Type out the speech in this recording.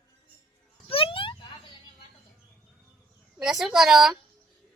બધા શું કરો?